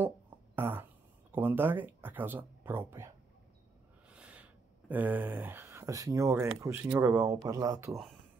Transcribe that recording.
A comandare a casa propria. Col Signore avevamo parlato.